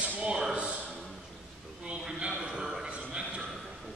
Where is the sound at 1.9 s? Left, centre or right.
Centre.